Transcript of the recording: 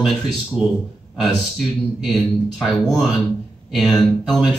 Elementary school student in Taiwan, and elementary